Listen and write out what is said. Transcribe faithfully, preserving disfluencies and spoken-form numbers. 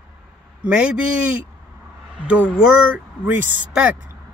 Maybe the word respect.